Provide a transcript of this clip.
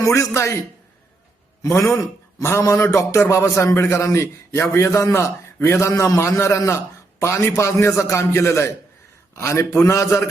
मुळीच नाही. म्हणून महामानव डॉक्टर बाबासाहेब आंबेडकरांनी या वेदांना मानणाऱ्यांना पाणी पाजण्याचं काम केलेलं आहे. आणि पुन्हा जर